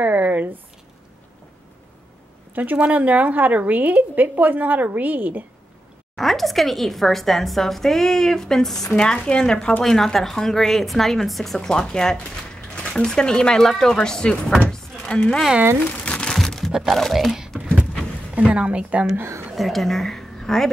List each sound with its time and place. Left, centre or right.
0.0 s a sound: right
2.5 s a woman's voice: right
6.1 s a woman's voice: centre
16.0 s crumpling: left
16.3 s a sound: centre
16.8 s a woman's voice: centre
18.5 s a woman's voice: right
19.5 s a woman's voice: centre